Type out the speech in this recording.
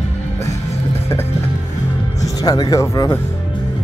Just trying to go from